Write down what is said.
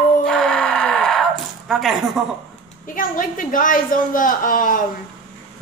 Okay. You can lick the guys on the.